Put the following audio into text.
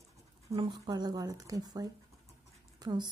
Não me recordo agora de quem foi. Foi um